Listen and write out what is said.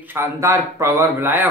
शानदार प्रवर्ब लाया।